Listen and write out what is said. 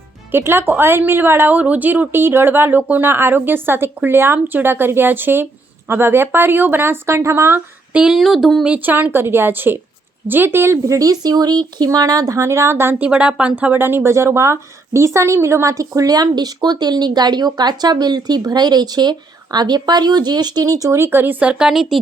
કેટલાક ઓઇલ મિલવાળાઓ રોજીરોટી રળવા લોકોના આરોગ્ય સાથે ખુલ્લેઆમ ચેડા કરી રહ્યા છે. આવા વેપારીઓ બનાસકાંઠામાં તેલનું ધૂમ વેચાણ કરી રહ્યા છે, જે તેલ ભીલડી, શિહોરી, ખીમાણા, ધાનેરા, દાંતીવાડા, પાંથાવાડાની બજારોમાં ડીસાની મિલોમાંથી ખુલ્લેઆમ ડિસ્કો તેલની ગાડીઓ કાચા બિલથી ભરાઈ રહી છે. આ વેપારીઓ જીએસટીની ચોરી કરી સરકારની.